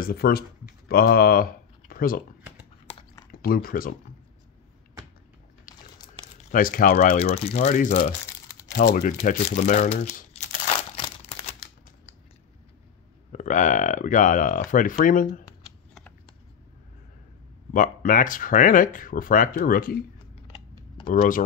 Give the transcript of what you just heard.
The first prism. Blue prism. Nice Cal Riley rookie card. He's a hell of a good catcher for the Mariners. All right, we got Freddie Freeman. Max Kranick, refractor rookie. Rosa.